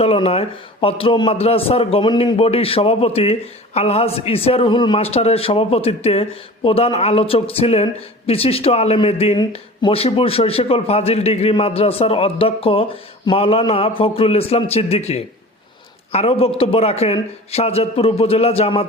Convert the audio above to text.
পরিচালনায় অত্র মাদ্রাসার গভর্নিং বডির সভাপতি আলহাজ ইসারুল মাস্টারের সভাপতিত্বে প্রধান আলোচক ছিলেন বিশিষ্ট আলেমে দ্বীন মশিপুর শৈশকল ফাজিল ডিগ্রি মাদ্রাসার অধ্যক্ষ মাওলানা ফখরুল ইসলাম সিদ্দিকী। আরও বক্তব্য রাখেন শাহজাদপুর উপজেলা জামাত।